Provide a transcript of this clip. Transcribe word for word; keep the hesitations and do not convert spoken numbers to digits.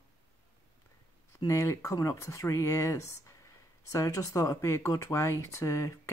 Nearly coming up to three years. So I just thought it'd be a good way to